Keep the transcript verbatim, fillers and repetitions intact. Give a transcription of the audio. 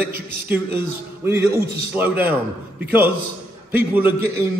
Electric scooters, we need it all to slow down because people are getting